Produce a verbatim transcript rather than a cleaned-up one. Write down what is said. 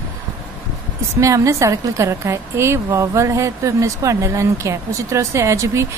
इसमें हमने सर्कल कर रखा है। ए वॉवल है तो हमने इसको अंडरलाइन किया है। उसी तरह से एच भी।